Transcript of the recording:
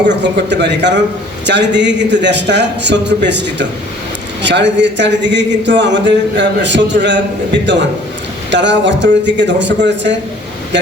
সংরক্ষণ করতে পারি। কারণ চারিদিকে কিন্তু দেশটা শত্রু বেষ্টিত, চারিদিকেই কিন্তু আমাদের শত্রুরা বিদ্যমান। তারা অর্থনীতিকে ধ্বংস করেছে।